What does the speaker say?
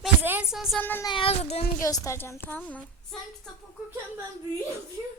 Mesela en son sana ne yazdığımı göstereceğim, tamam mı? Sen kitap okurken ben büyü yapıyorum.